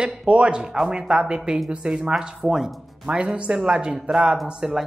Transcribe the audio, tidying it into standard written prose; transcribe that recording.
Você pode aumentar a DPI do seu smartphone, mas um celular de entrada, um celular